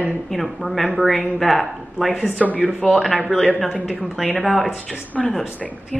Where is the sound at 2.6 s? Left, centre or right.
Left.